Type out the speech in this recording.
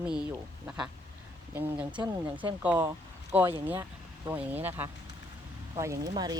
มีอยู่นะคะ อย่างเช่นกออย่างเงี้ยกออย่างนี้นะคะ กออย่างนี้มารี